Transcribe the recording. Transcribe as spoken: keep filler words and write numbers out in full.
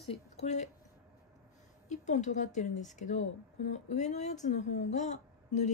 これいっぽん尖ってるんですけど、この上のやつの方が塗り。